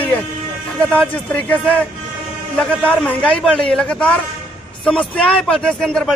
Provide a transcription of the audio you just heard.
है। लगातार जिस तरीके से लगातार महंगाई बढ़ रही है, लगातार समस्याएं प्रदेश के अंदर बढ़।